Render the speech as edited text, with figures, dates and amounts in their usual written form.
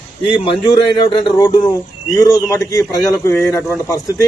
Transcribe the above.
ఈ మంజూరైనటువంటి రోడ్డును ఈ రోజు మటుకి ప్రజలకు వేయనటువంటి పరిస్థితి.